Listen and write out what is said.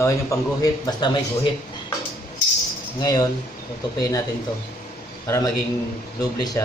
Gawin yung pangguhit, basta may guhit. Ngayon, tutupiin natin to para maging doble siya.